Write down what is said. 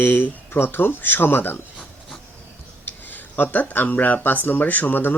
প্রথম সমাধান, অর্থাৎ আমরা 5 নম্বরের সমাধান।